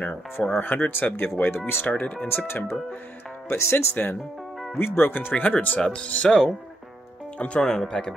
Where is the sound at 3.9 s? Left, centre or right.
Left.